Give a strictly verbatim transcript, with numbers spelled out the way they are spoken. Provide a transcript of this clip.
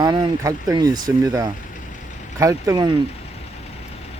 많은 갈등이 있습니다. 갈등은.